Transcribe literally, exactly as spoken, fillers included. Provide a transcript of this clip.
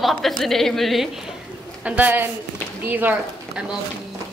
Bought this in Avery. And then these are M L B.